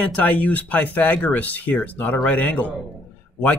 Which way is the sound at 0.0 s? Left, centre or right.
Left.